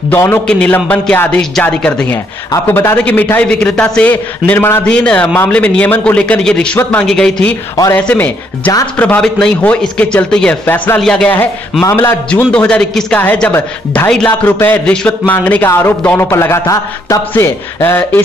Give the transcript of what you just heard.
दोनों के निलंबन के आदेश जारी कर दिए हैं। आपको बता दें कि मिठाई विक्रेता से निर्माणाधीन मामले में नियमन को लेकर यह रिश्वत मांगी गई थी और ऐसे में जांच प्रभावित नहीं हो, इसके चलते यह फैसला लिया गया है। मामला जून 2021 का है, जब 2.5 लाख रुपए रिश्वत मांगने का आरोप दोनों पर लगा था। तब से